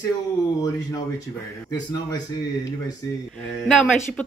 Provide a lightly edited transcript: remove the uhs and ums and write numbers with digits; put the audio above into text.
Ser o original vetiver, né? Porque senão ele vai ser... Não, mas tipo,